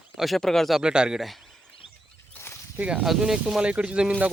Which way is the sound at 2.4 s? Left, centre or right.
Left.